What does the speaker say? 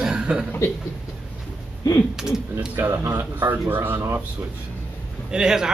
And it's got a hardware on-off switch. And it has a